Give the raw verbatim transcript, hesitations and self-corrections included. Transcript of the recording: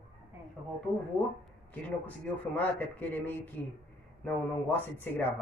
É. Só faltou o vô, que a gente não conseguiu filmar, até porque ele é meio que não, não gosta de ser gravado.